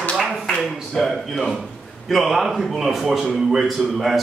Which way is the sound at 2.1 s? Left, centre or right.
Centre.